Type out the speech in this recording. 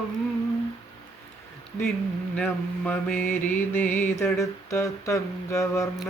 നിന്നമ്മ മേരി നെയ്തെടുത്ത തങ്കവർണ്ണ.